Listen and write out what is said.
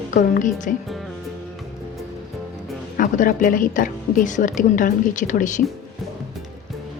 करून घ्यायचं आहे. अगोदर आपल्याला ही तार बेसवरती गुंडाळून घ्यायची थोडीशी.